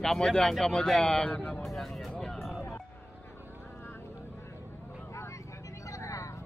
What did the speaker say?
Kamojang, Kamojang.